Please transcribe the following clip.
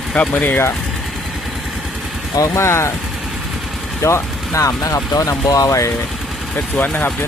ครับมื้อนี้ก็ ออกมา เจาะน้ำนะครับ เจาะน้ำบ่อไว้เฮ็ดสวนนะครับอยู่